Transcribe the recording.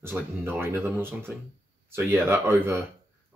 There's like 9 of them or something. So yeah, that over